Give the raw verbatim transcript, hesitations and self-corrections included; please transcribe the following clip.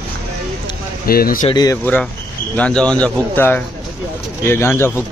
ये नशेड़ी है पूरा, गांजा वांजा फूकता है, ये गांजा फूकता।